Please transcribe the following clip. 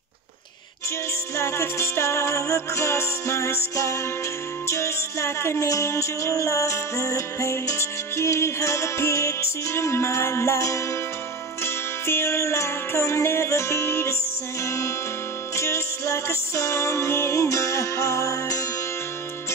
Just like a star across my sky, just like an angel off the page, you have appeared to my life. Feel like I'll never be the same, just like a song in my heart.